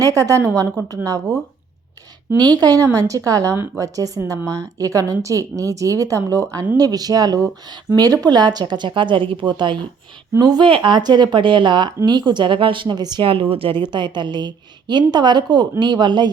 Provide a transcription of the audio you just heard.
కదా నువ్వు అనుకుంటున్నావు. నీకైనా మంచి కాలం వచ్చేసిందమ్మా. ఇక నుంచి నీ జీవితంలో అన్ని విషయాలు మెరుపులా చకచకా జరిగిపోతాయి. నువ్వే ఆశ్చర్యపడేలా నీకు జరగాల్సిన విషయాలు జరుగుతాయి తల్లి. ఇంతవరకు నీ వల్ల.